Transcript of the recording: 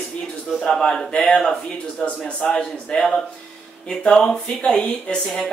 Vídeos do trabalho dela, vídeos das mensagens dela. Então fica aí esse recado.